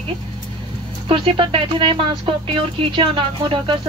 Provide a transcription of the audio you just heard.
कुर्सी पर बैठे रहे, मास्क को अपनी ओर खींचे और नाक मुंह ढककर।